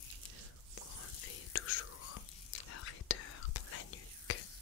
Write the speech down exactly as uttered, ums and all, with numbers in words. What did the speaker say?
Pour enlever toujours la raideur dans la nuque.